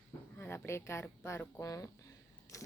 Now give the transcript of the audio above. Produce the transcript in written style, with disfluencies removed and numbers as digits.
அது அப்படியே கருப்பாக இருக்கும்.